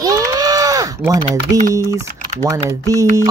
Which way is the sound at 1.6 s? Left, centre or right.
Centre.